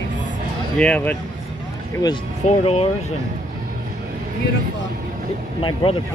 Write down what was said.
Yeah, but it was four doors and beautiful. My brother.